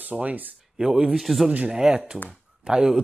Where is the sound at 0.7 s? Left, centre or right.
Centre.